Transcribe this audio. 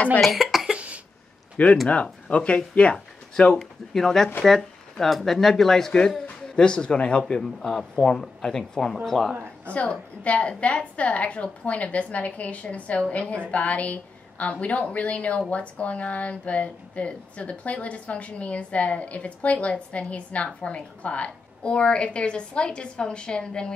Buddy. Good enough. Okay, yeah. So, you know, that nebulized good. This is going to help him form, I think, form a clot. So that's the actual point of this medication. So in his body, we don't really know what's going on, but the platelet dysfunction means that if it's platelets, then he's not forming a clot. Or if there's a slight dysfunction, then we